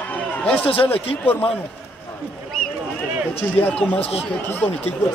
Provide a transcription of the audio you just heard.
Este es el equipo, hermano. Qué chiriaco más con qué equipo ni qué hijo de.